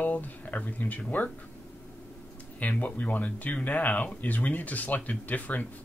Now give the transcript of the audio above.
Everything should work. And what we want to do now is we need to select a different